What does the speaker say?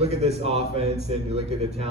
Look at this offense and you look at the talent.